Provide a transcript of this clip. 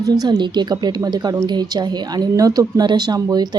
भाजून झाली की एका प्लेटमध्ये काढून घ्यायची आहे आणि न तुटणाऱ्या अशा आंबोळी.